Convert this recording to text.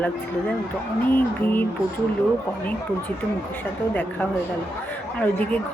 লাগছিল জানো তো, অনেক ভিড়, প্রচুর লোক, অনেক পরিচিত মুখের সাথেও দেখা হয়ে গেল। আর ওইদিকে।